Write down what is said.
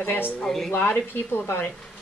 I've asked a lot of people about it.